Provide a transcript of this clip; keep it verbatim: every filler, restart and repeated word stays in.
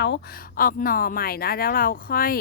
ออกหน่อใหม่นะแล้วเราค่อย